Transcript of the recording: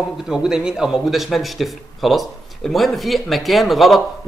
ممكن تبقى موجودة يمين أو موجودة شمال، مش تفرق خلاص. المهم في مكان غلط.